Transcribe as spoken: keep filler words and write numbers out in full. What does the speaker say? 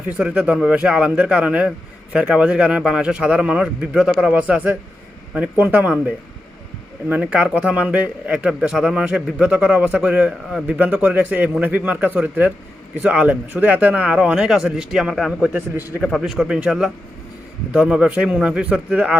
চরিত্রের ধর্ম ব্যবসায়ী আলেমদের কারণে, ফেরকাবাজির কারণে বাংলাদেশের সাধারণ মানুষ বিব্রতকর অবস্থা আছে। মানে কোনটা মানবে, মানে কার কথা মানবে, একটা সাধারণ মানুষকে বিব্রত করার অবস্থা করে বিভ্রান্ত করে রাখছে এই মুনাফিক মার্কা চরিত্রের কিছু আলেম। শুধু এত না, আরও অনেক আছে। লিস্টটি আমার আমি করতেছি, লিস্টটিকে পাবলিশ করবো ইনশাল্লাহ। ধর্ম ব্যবসায়ী মুনাফিক চরিত্রের।